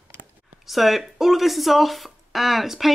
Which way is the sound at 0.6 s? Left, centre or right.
Centre.